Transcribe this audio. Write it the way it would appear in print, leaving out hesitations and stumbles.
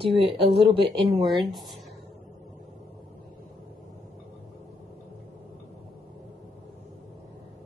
Do it a little bit inwards.